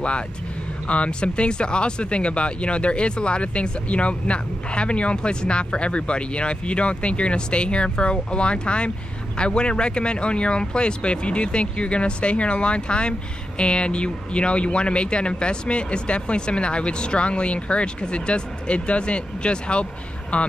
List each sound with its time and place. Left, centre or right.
0.8 s speech: left